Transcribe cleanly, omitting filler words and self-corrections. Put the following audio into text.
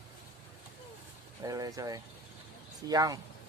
Lele coy. Siang.